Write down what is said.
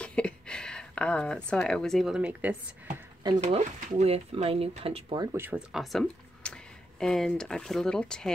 So I was able to make this envelope with my new punchboard, which was awesome. And I put a little tag.